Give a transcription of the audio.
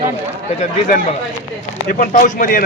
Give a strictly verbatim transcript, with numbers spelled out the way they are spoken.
त्याच्यात डिझाईन बघा, हे पण पाऊच मध्ये येणार.